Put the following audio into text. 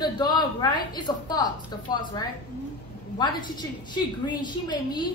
The dog, right? It's a fox. The fox, right? Mm-hmm. Why did she green? She made me.